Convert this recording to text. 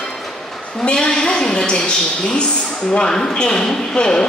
May I have your attention, please? 1, 2, 4.